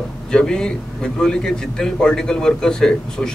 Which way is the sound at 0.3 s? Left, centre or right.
Centre.